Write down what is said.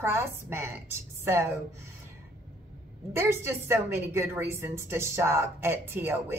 Price match. So there's just so many good reasons to shop at Tiawi.